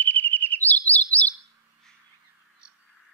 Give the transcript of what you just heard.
(no speech)